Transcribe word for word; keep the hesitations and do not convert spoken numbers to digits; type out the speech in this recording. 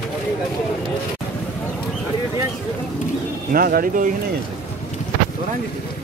না, গাড়ি তো ওইখানেই আছে।